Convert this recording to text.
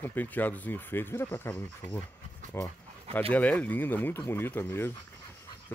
Com um penteadozinho feito. Vira pra cá, por favor. Ó, a dela é linda, muito bonita mesmo. Você